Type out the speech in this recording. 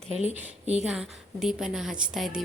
ಹೇಳಿ ಈಗ ದೀಪನ ಹಚ್ತಾ ಇದ್ದೀವಿ.